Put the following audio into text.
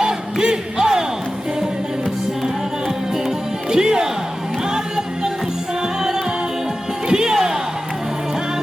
기아! 기아! 기아!